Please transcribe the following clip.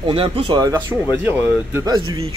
On est un peu sur la version, on va dire, de base du véhicule.